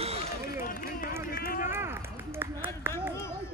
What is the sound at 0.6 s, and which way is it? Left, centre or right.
Run, left.